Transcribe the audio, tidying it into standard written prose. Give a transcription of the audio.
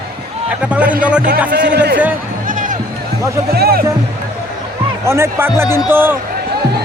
একটা পাগলা কিন্তু অলরেডি কাছে ছিঁড়ে ফেলছে। দর্শক দেখতে পাচ্ছেন অনেক পাগলা কিন্তু।